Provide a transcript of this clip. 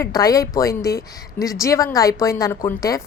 Dry అయిపోయింది, నిర్జీవంగా అయిపోయింది అనుకుంటే.